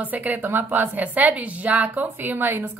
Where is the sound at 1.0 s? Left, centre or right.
Right.